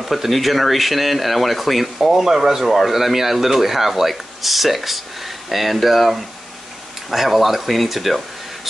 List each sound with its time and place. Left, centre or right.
0.0 s speech: centre